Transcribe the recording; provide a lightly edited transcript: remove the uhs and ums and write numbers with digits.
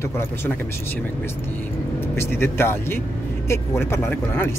Con la persona che ha messo insieme questi dettagli e vuole parlare con l'analista.